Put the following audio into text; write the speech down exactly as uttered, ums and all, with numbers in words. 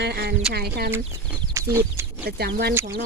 อ่านถ่ายทำ ชีวิตประจำวันของน้อง.